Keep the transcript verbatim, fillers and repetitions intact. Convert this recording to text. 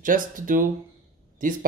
Just to do this.